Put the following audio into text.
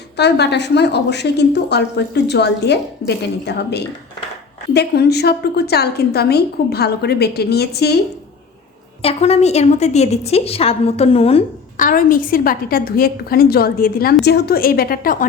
তবে বাটার সময় অবশ্যই কিন্তু অল্প একটু জল দিয়ে বেটে নিতে হবে। দেখুন, সবটুকু চাল কিন্তু আমি খুব ভালো করে বেটে নিয়েছি। এখন আমি এর মধ্যে দিয়ে দিচ্ছি স্বাদ মতো নুন। আর ওই মিক্সির বাটিটা ধুয়ে একটুখানি জল দিয়ে দিলাম। যেহেতু এই ব্যাটারটা